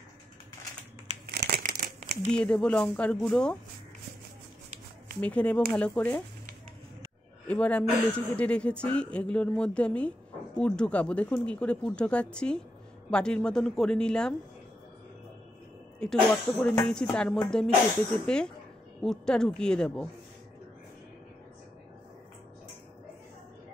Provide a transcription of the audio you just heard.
দিয়ে দেব লঙ্কার গুঁড়ো, মেখে নেব ভালো করে। এবার আমি লেচি কেটে রেখেছি, এগুলোর মধ্যে আমি পুর ঢুকাবো। দেখুন কি করে পুর ঢোকাচ্ছি, বাটির মতন করে নিলাম, একটু গর্ত করে নিয়েছি, তার মধ্যে আমি চেপে চেপে পুরটা ঢুকিয়ে দেব।